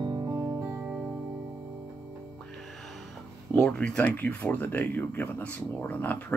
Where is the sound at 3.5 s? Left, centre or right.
Centre.